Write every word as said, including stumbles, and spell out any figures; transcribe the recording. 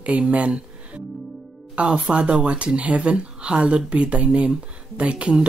Amen. Our Father who art in heaven, hallowed be thy name. Thy kingdom